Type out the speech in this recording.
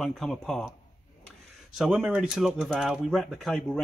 Won't come apart. So when we're ready to lock the valve, we wrap the cable